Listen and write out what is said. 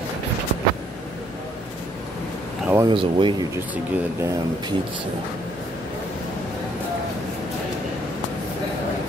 How long is the wait here just to get a damn pizza?